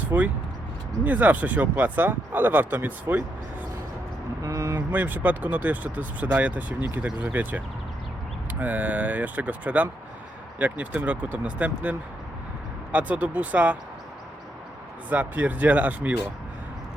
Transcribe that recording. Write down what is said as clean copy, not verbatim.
Swój. Nie zawsze się opłaca, ale warto mieć swój. W moim przypadku no to jeszcze to sprzedaję te siewniki, także wiecie. Jeszcze go sprzedam. Jak nie w tym roku, to w następnym. A co do busa, zapierdziela aż miło.